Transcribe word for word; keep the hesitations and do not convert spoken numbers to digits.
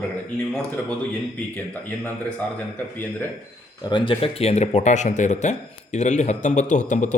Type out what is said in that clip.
ಇಲ್ಲಿ ನೀವು ನೋಡ್ತಿರಬಹುದು N P K ಅಂತ. ಎನ್ ಅಂದರೆ ಸಾರಜನಕ, ಪಿ ಅಂದರೆ ರಂಜಕ, ಕೆ ಅಂದರೆ ಪೊಟ್ಯಾಶ್ ಅಂತ ಇರುತ್ತೆ. ಇದರಲ್ಲಿ ಹತ್ತೊಂಬತ್ತು ಹತ್ತೊಂಬತ್ತು.